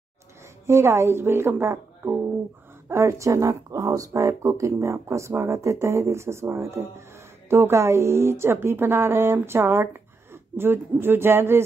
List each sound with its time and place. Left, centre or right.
0.7 s speech: right
2.9 s speech: right